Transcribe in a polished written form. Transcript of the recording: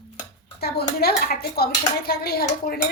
তা বন্ধুরা, হাতে কম সময় থাকলে এভাবে করে নেবে।